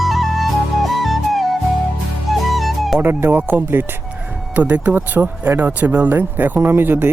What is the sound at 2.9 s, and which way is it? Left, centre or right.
Speech, right.